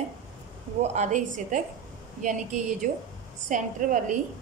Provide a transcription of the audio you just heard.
वो आधे हिस्से तक, यानी कि ये जो सेंटर वाली।